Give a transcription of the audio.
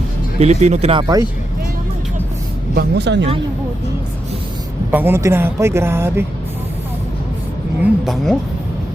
Pilipino tinapay. Bango, saan yun? Ah, yung hoodies. Bango ng tinapay, grabe. Bango.